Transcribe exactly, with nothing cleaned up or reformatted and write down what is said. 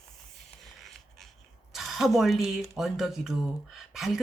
저 멀리 언덕 위로 밝은.